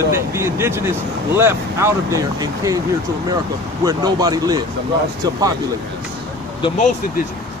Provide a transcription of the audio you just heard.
The indigenous left out of there and came here to America where nobody lives to populate. The most indigenous.